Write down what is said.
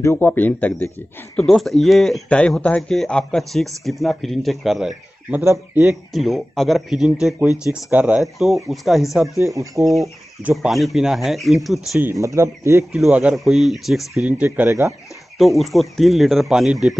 Video को आप and तक देखिए। तो दोस्त ये तय होता है कि आपका चिक्स कितना फीड इनटेक कर रहा है। मतलब 1 किलो अगर फीड इनटेक कोई चिक्स कर रहा है तो उसका हिसाब से उसको जो पानी पीना है इंटू 3, मतलब 1 किलो अगर कोई chicks feed intake करेगा तो उसको 3 लीटर पानी।